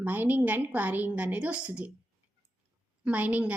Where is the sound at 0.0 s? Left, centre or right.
Right.